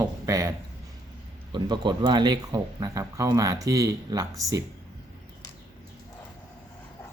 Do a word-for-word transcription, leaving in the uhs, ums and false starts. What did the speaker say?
หกแปด ผลปรากฏว่าเลขหกนะครับเข้ามาที่หลักสิบ